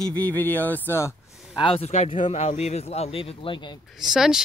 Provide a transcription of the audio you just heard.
TV videos, so I'll subscribe to him. I'll leave his link.